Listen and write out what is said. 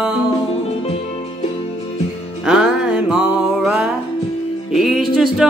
I'm alright. He's just